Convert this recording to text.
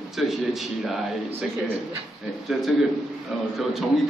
这学起来，这个，就从一。